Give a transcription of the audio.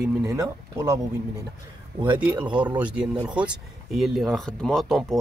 من هنا و la bobine من هنا. وهذه l'horloge ديالنا الخوت هي اللي غنخدموها.